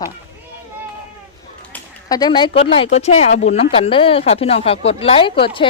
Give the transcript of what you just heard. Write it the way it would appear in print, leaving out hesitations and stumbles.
ค่ะจังไหนกดไลค์กดแชร์เอาบุญน้ำกันเด้อค่ะ พี่น้องค่ะ กดไลค์กดแช